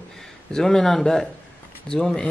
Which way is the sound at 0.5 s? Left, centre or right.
Centre.